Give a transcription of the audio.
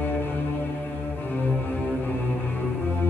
(no speech)